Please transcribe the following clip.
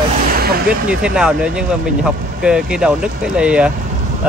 Không biết như thế nào nữa, nhưng mà mình học cái đạo đức với lại.